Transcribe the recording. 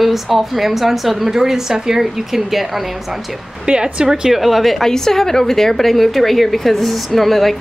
It was all from Amazon, so the majority of the stuff here you can get on Amazon too. But yeah, it's super cute. I love it. I used to have it over there, but I moved it right here because this is normally